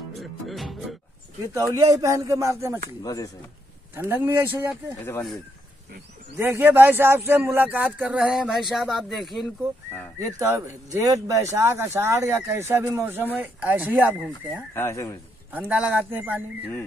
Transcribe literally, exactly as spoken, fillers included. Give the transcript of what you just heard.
ये तौलिया ही पहन के मारते हैं मछली? बस ऐसे। ठंडक में ऐसे जाते हैं? ऐसे पानी। देखिए भाई साहब से मुलाकात कर रहे हैं। भाई साहब आप देखिए इनको, हाँ। ये तो जेठ बैसाख आषाढ़ या कैसा भी मौसम है ऐसे ही आप घूमते हैं। हाँ, ऐसे। फंदा लगाते हैं पानी में।